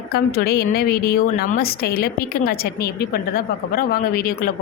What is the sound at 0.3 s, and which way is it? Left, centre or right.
A woman's voice, left.